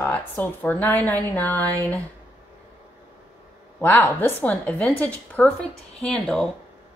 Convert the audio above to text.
Sold for $9.99. Wow, this one, a vintage perfect handle.